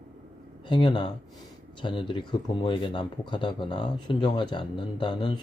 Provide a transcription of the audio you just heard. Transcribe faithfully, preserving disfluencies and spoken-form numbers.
행여나 자녀들이 그 부모에게 난폭하다거나 순종하지 않는다는.